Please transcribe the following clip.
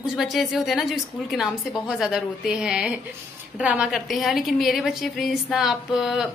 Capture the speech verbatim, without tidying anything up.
कुछ बच्चे ऐसे होते हैं ना जो स्कूल के नाम से बहुत ज़्यादा रोते हैं, ड्रामा करते हैं, लेकिन मेरे बच्चे फ्रेंड्स ना आप।